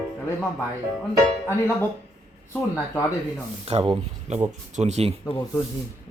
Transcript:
ก็เลยมาใบมันอันนี้ระบบซูนหน้าจอได้พี่น้อง ครับผม ระบบศูนย์คิง ระบบซูนจริง